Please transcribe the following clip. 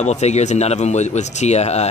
Double figures, and none of them was Tia.